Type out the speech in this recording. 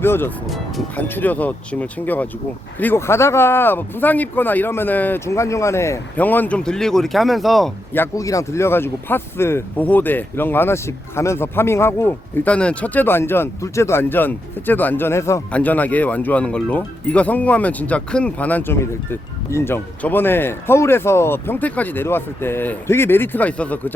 가벼워졌어. 좀 간추려서 짐을 챙겨가지고. 그리고 가다가 뭐 부상 입거나 이러면은 중간중간에 병원 좀 들리고 이렇게 하면서 약국이랑 들려가지고 파스, 보호대 이런 거 하나씩 가면서 파밍하고, 일단은 첫째도 안전, 둘째도 안전, 셋째도 안전해서 안전하게 완주하는 걸로. 이거 성공하면 진짜 큰 반환점이 될 듯. 인정. 저번에 서울에서 평택까지 내려왔을 때 되게 메리트가 있어서 그.